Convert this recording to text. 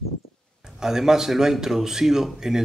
Además, se lo ha introducido en el